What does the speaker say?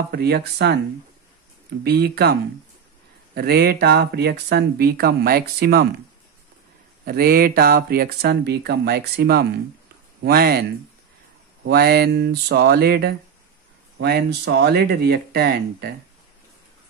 Reaction become, rate of reaction become maximum, rate of reaction become maximum when solid reactant.